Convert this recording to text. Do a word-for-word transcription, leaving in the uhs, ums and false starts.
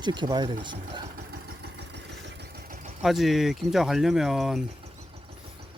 지켜봐야 되겠습니다. 아직 김장하려면.